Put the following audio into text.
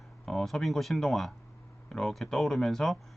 서빙고 신동아 이렇게 떠오르면서.